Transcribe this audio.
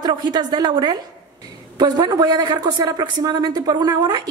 Hojitas de laurel. Pues bueno, voy a dejar cocer aproximadamente por una hora.